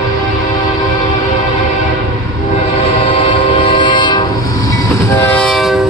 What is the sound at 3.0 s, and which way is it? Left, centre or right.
Train, centre.